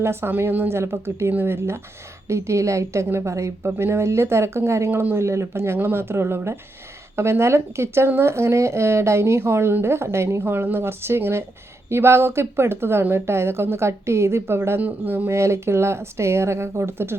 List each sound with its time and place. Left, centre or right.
0.0 s speech: right
14.8 s speech: right
15.3 s speech: right